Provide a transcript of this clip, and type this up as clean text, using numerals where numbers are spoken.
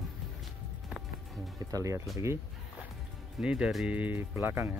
Kita lihat lagi. Ini dari belakang ya.